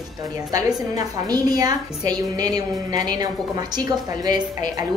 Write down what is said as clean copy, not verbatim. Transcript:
Historias. Tal vez en una familia, si hay un nene o una nena un poco más chicos, tal vez algún